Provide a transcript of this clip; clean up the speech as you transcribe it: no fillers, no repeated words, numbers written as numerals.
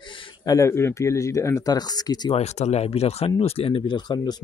الأولمبية الجديدة أن طارق السكيتيوي غيختار لاعب بلال خنوس، لأن بلال خنوس.